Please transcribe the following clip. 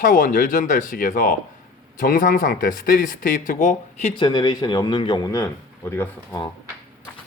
차원 열전달식에서 정상 상태, steady state고 heat generation이 없는 경우는 어디 갔어?